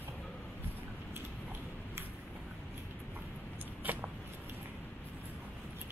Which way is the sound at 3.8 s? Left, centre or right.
Right.